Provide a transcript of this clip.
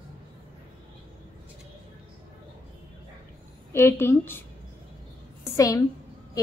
8 inch, same.